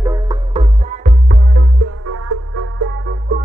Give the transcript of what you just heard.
(no speech)